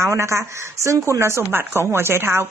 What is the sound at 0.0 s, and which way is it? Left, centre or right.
A woman's voice, right.